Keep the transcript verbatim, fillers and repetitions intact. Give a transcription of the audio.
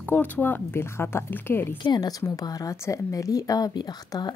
كورتوا بالخطأ الكارثي. كانت مباراة مليئة بأخطاء.